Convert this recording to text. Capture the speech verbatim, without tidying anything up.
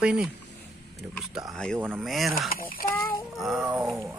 Ini? Ada bus Tayo warna merah. Wow.